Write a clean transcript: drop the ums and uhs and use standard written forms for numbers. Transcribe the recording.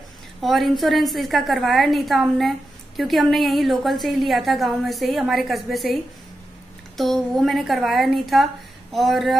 और इंश्योरेंस इसका करवाया नहीं था हमने, क्योंकि हमने यहीं लोकल से ही लिया था, गांव में से ही, हमारे कस्बे से ही, तो वो मैंने करवाया नहीं था। और।